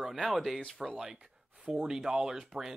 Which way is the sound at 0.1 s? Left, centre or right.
Centre.